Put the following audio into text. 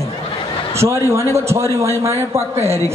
छोरी भनेको छोरी भई मागे पक्कै हेरी।